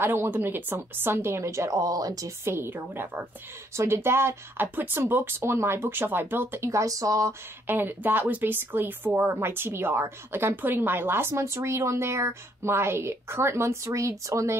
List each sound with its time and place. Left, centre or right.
0.0 s speech: right
2.4 s speech: right
3.7 s speech: right
4.7 s speech: right
6.7 s speech: right
7.6 s speech: right
13.8 s speech: right